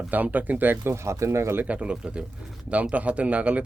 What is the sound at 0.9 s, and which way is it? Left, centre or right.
Speech, right.